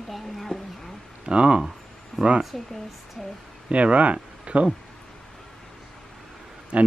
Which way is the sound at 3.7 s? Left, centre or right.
Right.